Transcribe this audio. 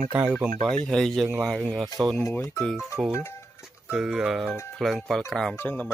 98ហើយយើងឡើង01គឺ full គឺភ្លើង7ក្រោមអញ្ចឹងដើម្បី។